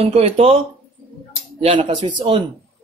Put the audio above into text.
Ko ito. Yan, naka-switch on.